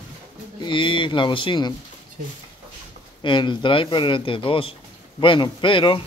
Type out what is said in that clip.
Y la bocina. Sí. El driver es de 2. Bueno, pero.